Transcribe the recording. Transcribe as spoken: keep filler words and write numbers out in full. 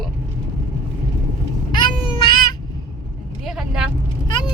എന്തിയെ ഹന്ന?